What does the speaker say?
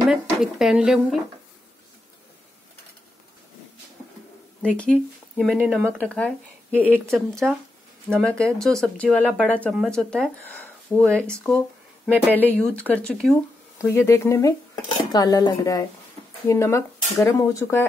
मैं एक पैन लूंगी। देखिए ये मैंने नमक रखा है, ये एक चमचा नमक है, जो सब्जी वाला बड़ा चम्मच होता है वो है। इसको मैं पहले यूज कर चुकी हूँ तो ये देखने में काला लग रहा है। ये नमक गर्म हो चुका है।